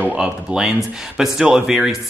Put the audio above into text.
Of the blends, but still a very